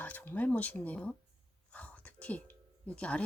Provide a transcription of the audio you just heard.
정말 멋있네요. 특히 여기 아래.